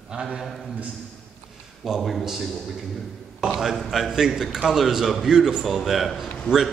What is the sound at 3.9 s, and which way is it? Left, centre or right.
A man's voice, centre.